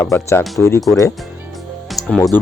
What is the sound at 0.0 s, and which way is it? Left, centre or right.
Speech, left.